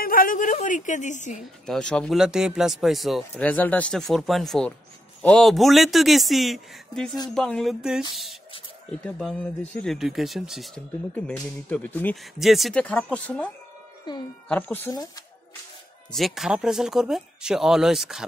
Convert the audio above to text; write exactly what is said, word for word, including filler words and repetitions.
আমি ভালো করে পরীক্ষা দিছি। তো সবগুলাতে প্লাস পাইছো, রেজাল্ট আসছে four point four. ও ভুলে তো গেছি, this is Bangladesh, এটা বাংলাদেশের এডুকেশন সিস্টেম, তোমাকে মেনে নিতে হবে। তুমি জেএসসিতে খারাপ করছো না? খারাপ করছো না? যে খারাপ রেজাল্ট করবে সে অলওয়েজ খারাপ।